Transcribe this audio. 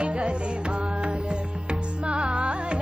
गले माल।